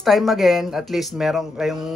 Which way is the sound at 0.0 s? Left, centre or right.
Centre.